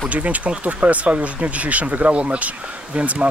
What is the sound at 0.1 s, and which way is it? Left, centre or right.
Speech, right.